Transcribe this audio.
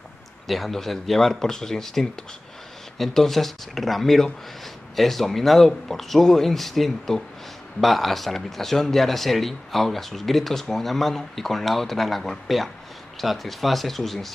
Dejándose llevar por sus instintos. Entonces Ramiro es dominado por su instinto, va hasta la habitación de Araceli, ahoga sus gritos con una mano y con la otra la golpea, satisface sus instintos.